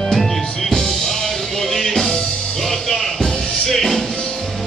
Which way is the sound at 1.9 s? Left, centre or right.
Centre.